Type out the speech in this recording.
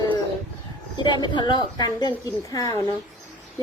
จะได้ไม่ทะเลาะกันเรื่องกินข้าวเนาะ